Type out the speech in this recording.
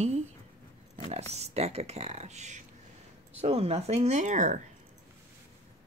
And a stack of cash. So nothing there.